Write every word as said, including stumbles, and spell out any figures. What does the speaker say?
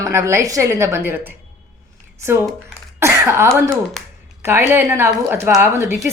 ನಾವು ಲೈಫ್ ಸ್ಟೈಲಿಂದ ಬಂದಿರುತ್ತೆ. ಸೊ ಆ ಒಂದು ಕಾಯಿಲೆಯನ್ನು ನಾವು ಅಥವಾ ಆ ಒಂದು ಡಿಫಿ.